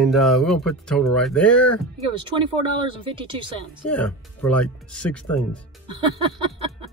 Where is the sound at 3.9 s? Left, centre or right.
Centre.